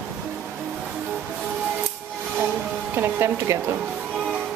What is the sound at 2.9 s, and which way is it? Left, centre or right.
Speech, right.